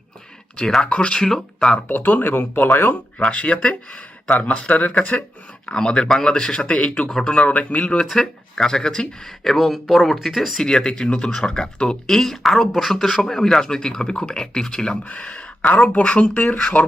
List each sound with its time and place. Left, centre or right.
0.9 s speech: left
1.1 s speech: centre
1.9 s speech: left
3.2 s speech: left
5.6 s speech: centre
6.7 s speech: left
7.1 s speech: centre
7.4 s speech: left
8.0 s speech: centre
9.4 s speech: centre
10.6 s speech: centre
12.0 s speech: centre
15.0 s speech: left